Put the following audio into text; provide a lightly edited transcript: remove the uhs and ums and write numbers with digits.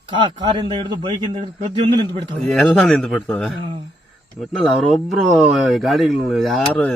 ಕಾರಿಂದ ಹಿಡಿದು ಬೈಕಿಂದ ಹಿಡಿದು ಪ್ರತಿಯೊಂದು ನಿಂತು ಬಿಡ್ತಾವೆ. ಎಲ್ಲ ನಿಂತು ಬಿಡ್ತವೆ. ಒಟ್ನಲ್ಲಿ ಅವರೊಬ್ರು ಗಾಡಿಗಳು ಯಾರು.